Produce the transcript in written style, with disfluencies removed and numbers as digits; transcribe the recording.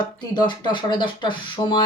রাত্রি 10টা 10:30টার সময়।